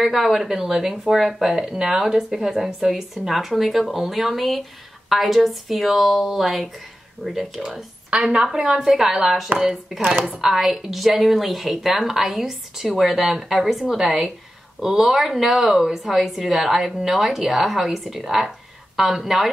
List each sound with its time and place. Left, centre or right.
0.0 s speech: centre
8.1 s a woman's voice: right; by 19.5 s centre